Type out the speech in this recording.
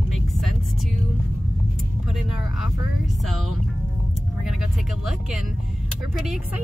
Makes sense to put in our offer. So we're gonna go take a look and we're pretty excited.